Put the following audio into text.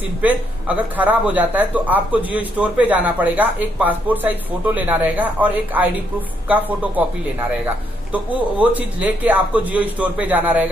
SIM पे अगर खराब हो जाता है तो आपको जियो स्टोर पे जाना पड़ेगा, एक passport size photo लेना रहेगा और एक आईडी प्रूफ का फोटो कॉपी लेना रहेगा। तो वो चीज लेके आपको जियो स्टोर पे जाना रहेगा।